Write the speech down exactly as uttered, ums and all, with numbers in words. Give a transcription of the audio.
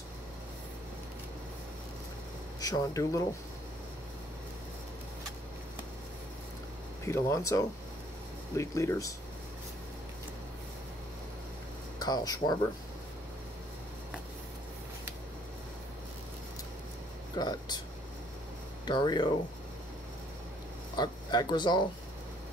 Sean Doolittle. Pete Alonso, league leaders. Kyle Schwarber. Got Dario Agrazal.